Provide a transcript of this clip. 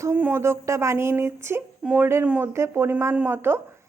প্রথম মোদকটা বানিয়ে নিচ্ছি। মোল্ডের মধ্যে পরিমাণ মতো।